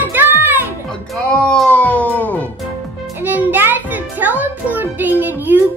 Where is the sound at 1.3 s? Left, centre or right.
Centre.